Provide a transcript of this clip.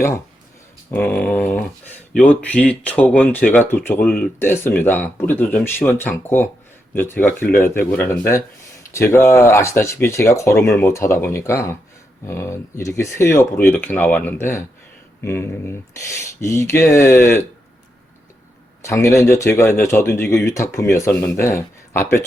요 뒤쪽은 제가 두 쪽을 뗐습니다. 뿌리도 좀 시원찮고 이제 제가 길러야 되고 그러는데, 제가 아시다시피 제가 걸음을 못 하다 보니까 이렇게 세 엽으로 이렇게 나왔는데, 이게 작년에 이제 제가 이제 저도 이제 이거 위탁품이었었는데 앞에.